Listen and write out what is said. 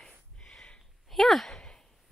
Yeah.